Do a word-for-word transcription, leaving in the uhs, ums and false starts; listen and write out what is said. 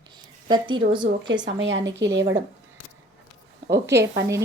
ప్రతిరోజు ఒకే సమయానికి లేవడం, ఒకే పనిని.